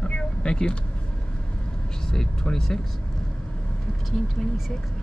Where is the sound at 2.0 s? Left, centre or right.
Centre.